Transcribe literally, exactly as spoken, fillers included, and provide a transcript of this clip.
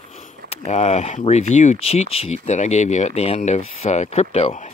uh, review cheat sheet that I gave you at the end of uh, crypto.